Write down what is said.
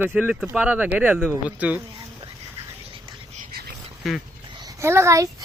ছেলে তো পাড়াটা গাড়ি আল দেবো বুঝছো। Hello guys.